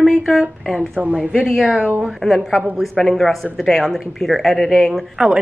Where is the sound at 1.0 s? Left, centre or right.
Left.